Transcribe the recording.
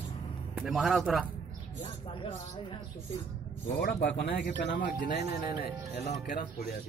ले महाराज तोरा। गोड़ा बाकोना के पेनामा नहीं, नहीं, नहीं, नहीं। एलो केरा पड़िया।